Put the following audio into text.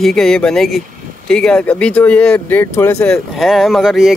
ठीक है, ये बनेगी, ठीक है। अभी तो ये रेट थोड़े से हैं, मगर ये।